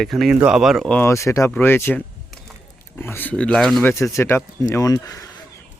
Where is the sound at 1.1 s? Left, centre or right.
Left.